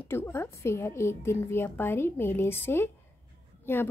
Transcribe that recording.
To a fair. एक दिन व्यापारी मेले से। यहाँ।